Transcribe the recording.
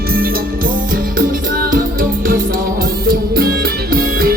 สองโคสาวลงมาสอนจู